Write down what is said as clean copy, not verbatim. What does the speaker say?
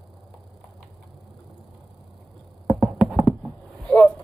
Please.